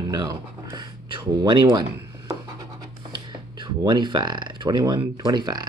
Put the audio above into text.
No. 21. 25. 21, 25.